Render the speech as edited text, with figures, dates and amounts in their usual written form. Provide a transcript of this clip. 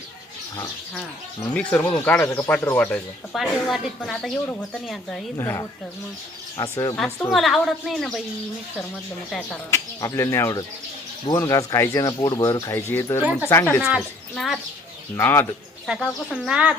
हा. हा. मग मिक्सरमधून काढायचं का पाटर वाटायचं? पाटे वाटीत, पण आता एवढं होतं नाही, एकदा इतकं होतं मग. आता असं मस्त. तुम्हाला आवडत नाही ना बाई मिक्सर मधलं, मग काय करावं? आपल्याला नाही आवडत. दोन घास खायचे ना, पोटभर खायचे तर मग त्यांचा कसा नाद चांगलेच खायचे. नाद. नाद. सकाळपासून नाद.